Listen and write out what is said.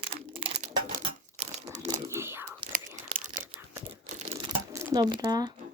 Dobra.